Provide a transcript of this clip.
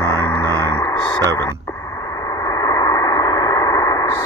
997.